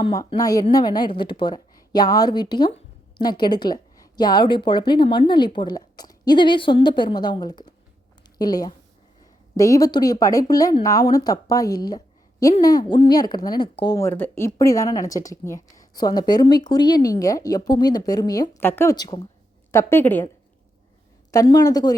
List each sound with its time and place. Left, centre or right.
0.0 s a woman's voice: centre